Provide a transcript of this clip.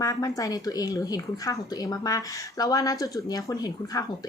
ากๆ มั่นใจในตัวเอง หรือเห็นคุณค่าของตัวเองมากๆ แล้วว่าณจุดๆนี้คุณเห็นคุณค่าของตัว